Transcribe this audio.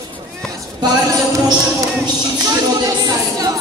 Bardzo proszę opuścić środek sali.